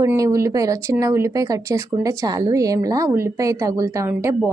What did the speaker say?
కొన్ని ఉల్లిపాయలు, చిన్న ఉల్లిపాయ కట్ చేసుకుంటే చాలు. ఏంలా ఉల్లిపాయ తగులుతూ ఉంటే.